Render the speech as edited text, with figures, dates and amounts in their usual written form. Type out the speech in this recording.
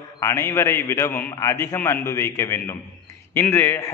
அனைவரை விடவும் அதிகம் அன்பு வைக்க வேண்டும். இன்று.